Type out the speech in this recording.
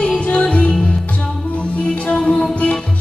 বিজলি চমকে চমকে।